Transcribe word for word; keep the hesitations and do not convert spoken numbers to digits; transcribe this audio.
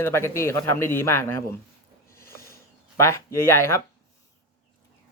สปาเกตตี้เขาทำได้ดีมากนะครับผม ไป ใหญ่ ๆ ครับ